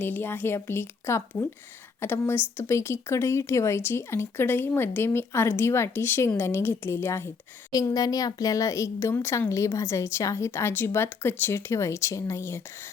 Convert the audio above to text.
आहे आपली कापून. आता मस्तपैकी कढई ठेवायची आणि कढईमध्ये मी अर्धी वाटी शेंगदाणे घेतलेले आहेत. शेंगदाणे आपल्याला एकदम चांगले भाजायचे आहेत, अजिबात कच्चे ठेवायचे नाही आहेत.